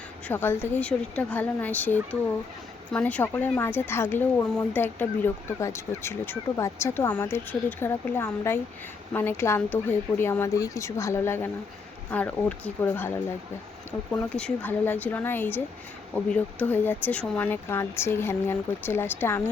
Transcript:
সকাল থেকেই শরীরটা ভালো নয়, সেহেতু মানে সকলের মাঝে থাকলেও ওর মধ্যে একটা বিরক্ত কাজ করছিল। ছোট বাচ্চা তো, আমাদের শরীর খারাপ হলে আমরাই মানে ক্লান্ত হয়ে পড়ি, আমাদেরই কিছু ভালো লাগে না, আর ওর কী করে ভালো লাগবে? ওর কোনো কিছুই ভালো লাগছিল না। এই যে ও বিরক্ত হয়ে যাচ্ছে, সমানে কাঁদছে, ঘ্যান ঘ্যান করছে। লাস্টে আমি।